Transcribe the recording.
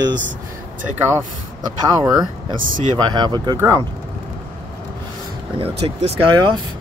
Is take off the power and see if I have a good ground. I'm going to take this guy off.